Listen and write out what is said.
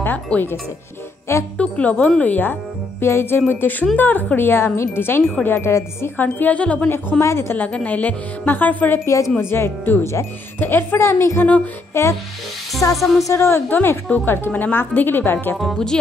হয়ে গেছে। একটু লবণ লইয়া পেঁয়াজের মধ্যে সুন্দর করিয়া আমি ডিজাইন করিয়া দিছি, কারণ পেঁয়াজের লবণ এক সময় দিতে লাগে, নাইলে মাখার পরে পেঁয়াজ মজিয়া একটু হয়ে যায়। তো এরপরে আমি এখানেও এক চা চামচেরও একদম একটু আর কি, মানে মাপ দেখে লিবা আর কি, আপনি বুঝি।